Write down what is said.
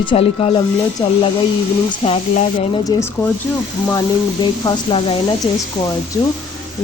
చలికాలంలో చల్లగా evening snack లాగైనా చేసుకోవచ్చు, మార్నింగ్ బ్రేక్ఫాస్ట్ లాగా అయినా చేసుకోవచ్చు.